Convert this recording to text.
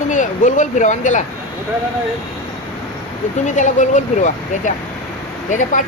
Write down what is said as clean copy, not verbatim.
तुम्ही गोल गोल फिरवा ना त्याला. उठायला नाही. तुम्ही त्याला गोल गोल फिरवा त्याच्या त्याच्या पाठ.